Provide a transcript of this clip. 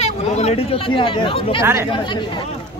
दो लेडीज जो थी आगे लोकल।